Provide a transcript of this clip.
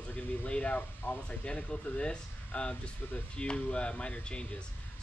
They're going to be laid out almost identical to this, just with a few minor changes.